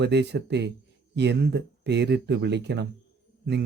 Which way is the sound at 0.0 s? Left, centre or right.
Right.